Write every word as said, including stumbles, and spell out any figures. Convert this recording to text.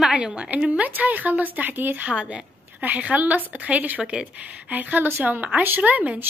معلومة انه متى يخلص تحديث هذا؟ راح يخلص، تخيل إيش وقت راح يخلص؟ يوم عشرة من.